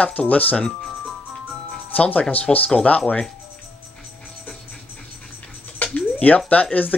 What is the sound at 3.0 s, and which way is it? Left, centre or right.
Speech, left.